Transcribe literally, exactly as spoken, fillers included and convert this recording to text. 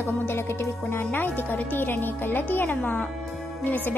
මුදලකට විකුණන්න අයිතිකරු තීරණය කරලා තියෙනවා. නිවස.